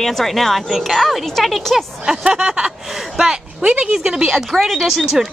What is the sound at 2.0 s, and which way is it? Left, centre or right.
A woman's voice, centre.